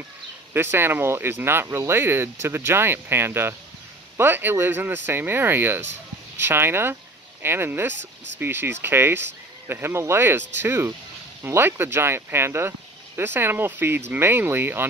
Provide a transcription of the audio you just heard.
This animal is not related to the giant panda, but it lives in the same areas. China, and in this species case, the Himalayas too. Like the giant panda, this animal feeds mainly on